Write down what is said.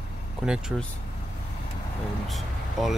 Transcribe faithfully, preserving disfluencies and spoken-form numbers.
Connectors and all.